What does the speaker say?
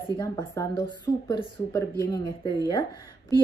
Sigan pasando súper, súper bien en este día.